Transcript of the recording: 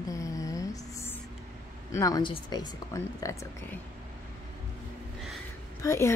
This. And that one's just a basic one, but that's okay. But yeah,